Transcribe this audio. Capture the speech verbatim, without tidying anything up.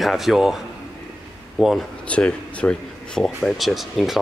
Have your one, two, three, four benches inclined.